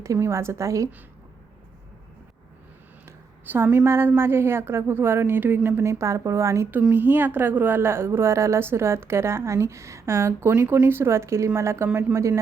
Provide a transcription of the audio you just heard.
इथे मी वाचत आहे. स्वामी महाराज माझे हे 11 गुरुवार निर्विघ्नपणे पार पडो आणि तुम्हीही 11 गुरुवाराला सुरुवात करा आणि कोणी कोणी सुरुवात केली मला कमेंटमध्ये.